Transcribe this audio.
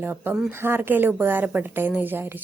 അപ്പം ആർക്കെങ്കിലും ഉപകാരപ്പെടട്ടെ എന്ന് വിചാരിച്ചു.